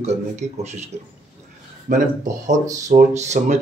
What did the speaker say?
करने की कोशिश करूँ। मैंने बहुत सोच समझ।